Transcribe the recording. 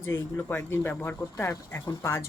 যে এইগুলো কয়েকদিন ব্যবহার করতে, আর এখন পা।